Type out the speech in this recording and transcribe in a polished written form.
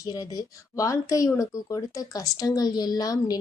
வாழ்க்கை உனக்கு கொடுத்த கஷ்டங்கள் எல்லாம்.